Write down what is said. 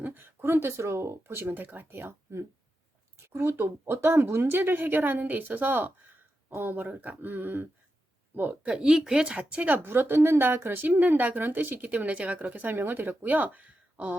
그런 뜻으로 보시면 될 것 같아요. 그리고 또 어떠한 문제를 해결하는 데 있어서 뭐랄까, 뭐, 그러니까 이 궤 자체가 물어뜯는다, 그런 씹는다 그런 뜻이 있기 때문에 제가 그렇게 설명을 드렸고요.